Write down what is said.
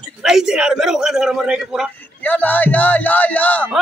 பைத்தியக்கார பேரும் உட்காந்துக்கிற மாதிரி நைட்டு பூரா. ஏடா யா யா யா.